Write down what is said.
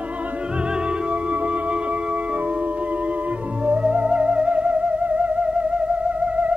(no speech)